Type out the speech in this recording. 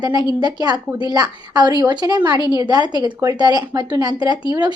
ಅದನ್ನು ಹಿಂದಕ್ಕೆ ಹಾಕುವುದಿಲ್ಲ. ಅವರು ಯೋಚನೆ ಮಾಡಿ ನಿರ್ಧಾರ ತೆಗೆದುಕೊಳ್ತಾರೆ ಮತ್ತು ನಂತರ ತೀವ್ರ.